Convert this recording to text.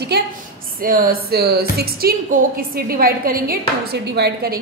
ठीक है, 16 को किससे डिवाइड करेंगे, 2 से डिवाइड करेंगे।